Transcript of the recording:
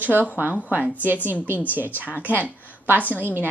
车缓缓接近，并且查看，发现了一名男。